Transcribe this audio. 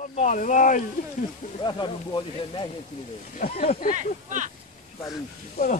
Male, vai! Ora trovi un buco di 3 metri e ti li vedi. Sparisci.